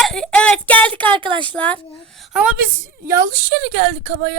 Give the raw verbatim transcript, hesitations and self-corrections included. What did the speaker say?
Evet, geldik arkadaşlar. Ama biz yanlış yere geldik ama ya.